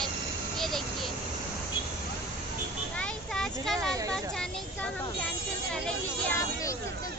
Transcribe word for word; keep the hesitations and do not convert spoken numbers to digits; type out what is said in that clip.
ये देखिए गाइस, आज का लाल बाग जाने का हम कैंसिल कर रहे हैं क्योंकि आप देख सकते हो।